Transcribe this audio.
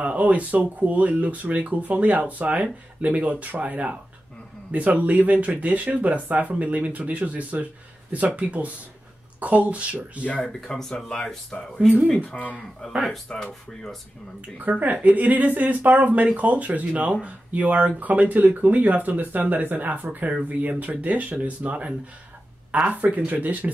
Oh, it's so cool. It looks really cool from the outside. Let me go try it out. These are living traditions, but aside from the living traditions, these are people's cultures. Yeah, it becomes a lifestyle. It should become a lifestyle for you as a human being. Correct. It is part of many cultures, you know. You are coming to Lukumi, you have to understand that it's an Afro-Caribbean tradition. It's not an African tradition.